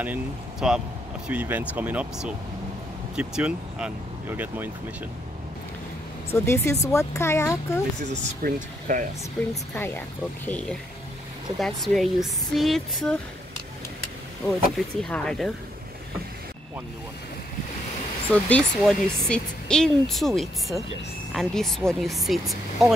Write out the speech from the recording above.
Planning to have a few events coming up, so keep tuned and you'll get more information. So this is what kayak? This is a Sprint kayak. Sprint kayak, okay. So that's where you sit. Oh, it's pretty hard. On the water. So this one you sit into it. Yes. And this one you sit on.